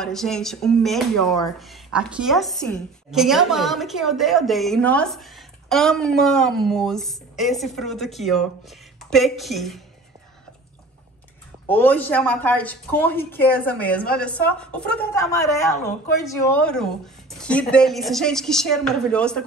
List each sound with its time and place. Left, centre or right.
0.0 s speech: centre
11.6 s speech: centre